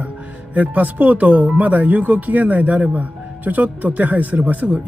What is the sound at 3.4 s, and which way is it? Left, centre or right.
Speech, right.